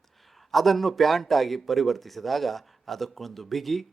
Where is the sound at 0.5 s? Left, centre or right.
Centre.